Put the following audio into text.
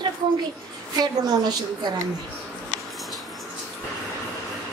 रखूंगी, फिर बनाना शुरू करांगे।